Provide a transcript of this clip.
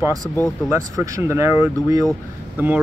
Possible. The less friction, the narrower the wheel, the more